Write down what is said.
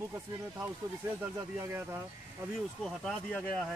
कश्मीर में था उसको विशेष दर्जा दिया गया था, अभी उसको हटा दिया गया है।